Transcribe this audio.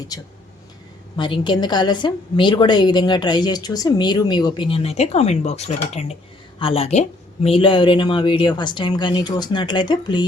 మరి ఇంకెందుకు ఆలస్యం, మీరు కూడా ఈ విధంగా ట్రై చేసి చూసి మీరు మీ ఒపీనియన్ అయితే కామెంట్ బాక్స్లో పెట్టండి. అలాగే మీలో ఎవరైనా మా video first time కానీ చూస్తున్నట్లయితే ప్లీజ్.